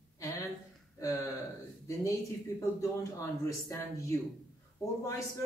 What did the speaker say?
And the native people don't understand you, or vice versa.